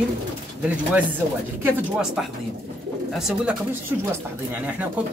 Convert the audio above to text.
للجواز الزواجل. كيف جواز تحضين؟ هسه بقول لك أبو يوسف شو جواز تحضين؟ يعني إحنا.